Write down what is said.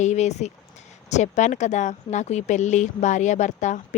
వేసి. చెప్పాను కదా, నాకు ఈ పెళ్ళి, భార్యాభర్త.